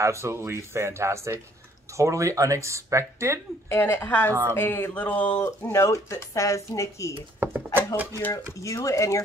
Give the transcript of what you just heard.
Absolutely fantastic. Totally unexpected. And it has a little note that says, Nikki, I hope you and your